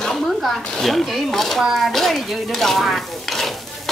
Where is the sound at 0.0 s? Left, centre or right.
Centre.